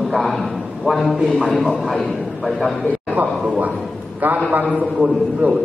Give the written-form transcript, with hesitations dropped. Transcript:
การวันปีใหม่ของไทยประจำปีครอบครัว การบังสุกุลเพื่อ